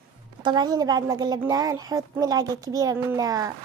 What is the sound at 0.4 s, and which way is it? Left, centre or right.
A woman's voice, centre.